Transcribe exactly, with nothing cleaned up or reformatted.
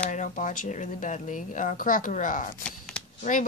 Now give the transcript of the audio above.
I don't botch it really badly. Uh, Krokorok. Rainbow.